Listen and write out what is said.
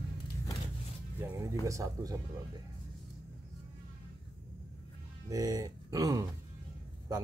Yang ini juga satu sahabat Babe. Ini.